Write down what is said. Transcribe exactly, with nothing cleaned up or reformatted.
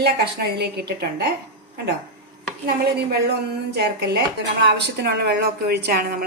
എല്ലാ കഷ്ണവും ഇതിലേക്ക് ഇട്ടിട്ടുണ്ട് കണ്ടോ. നമ്മളിനി വെള്ളമൊന്നും ചേർക്കല്ലേ, നമ്മൾ ആവശ്യത്തിനുള്ള വെള്ളമൊക്കെ ഒഴിച്ചാണ് നമ്മൾ.